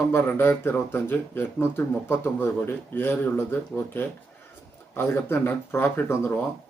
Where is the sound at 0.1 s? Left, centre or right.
Left.